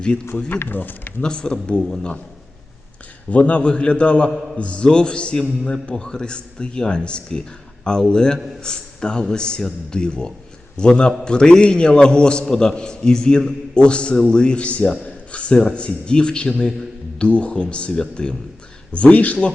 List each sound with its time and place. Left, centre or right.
0.3 s speech: left
1.2 s a man's voice: centre
3.2 s a man's voice: left